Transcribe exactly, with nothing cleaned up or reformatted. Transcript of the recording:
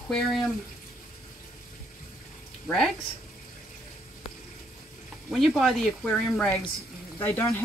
Aquarium rags. When you buy the aquarium rags, they don't